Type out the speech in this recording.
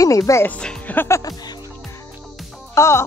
Ini, best. Oh.